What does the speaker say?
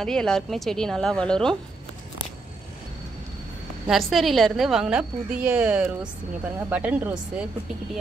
எல்லாருக்குமே செடி நல்லா வளரும். நர்சரியிலேருந்து வாங்கின புதிய ரோஸ் இங்கே பாருங்கள், பட்டன் ரோஸு குட்டி குட்டியாக.